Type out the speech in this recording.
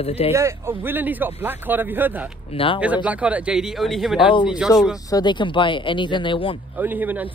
Other day. Yeah, oh, Will and he's got a black card. Have you heard that? No. He has a black card at JD. Only him and Anthony Joshua. So they can buy anything they want. Only him and Anthony.